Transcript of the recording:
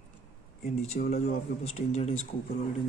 ये नीचे वाला जो आपके पास टेंजेंट है इसको ऊपर वाले टेंजेंट।